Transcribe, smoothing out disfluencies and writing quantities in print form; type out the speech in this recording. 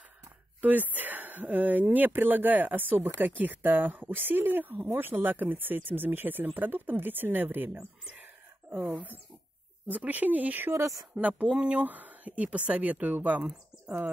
То есть, не прилагая особых каких-то усилий, можно лакомиться этим замечательным продуктом длительное время. В заключение еще раз напомню и посоветую вам.